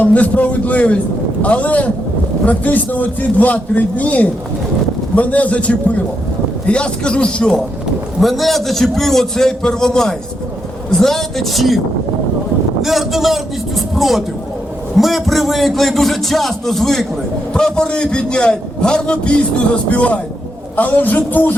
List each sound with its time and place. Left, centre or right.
0.0 s a man's voice: left
8.2 s a man's voice: centre
12.8 s a man's voice: centre; by 21.5 s left